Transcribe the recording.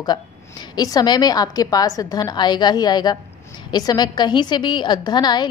होगा। इस समय में आपके पास धन आएगा ही आएगा। इस समय कहीं से भी धन आए।